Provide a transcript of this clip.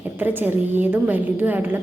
എത്ര ചെറിയതും വലുതുമായിട്ടുള്ള.